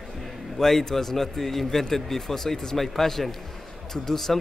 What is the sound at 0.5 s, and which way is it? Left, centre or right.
Speech, centre.